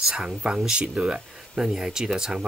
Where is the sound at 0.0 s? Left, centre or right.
Centre.